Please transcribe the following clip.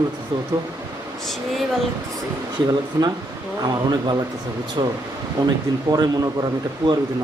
লাগতেছে তো? সে ভালো লাগতেছে। সে ভালো লাগছে না? আমার অনেক ভালো লাগতেছে, বুঝছো? অনেকদিন পরে মনে করো আমি একটা কুয়ার ভিতরে।